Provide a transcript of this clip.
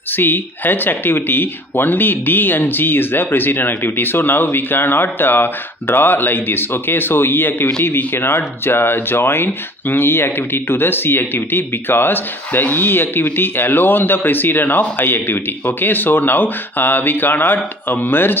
See, H activity, only D and G is the precedent activity. So now we cannot draw like this. Okay, so E activity, we cannot join E activity to the C activity because the E activity alone the precedent of I activity. Okay, so now we cannot merge.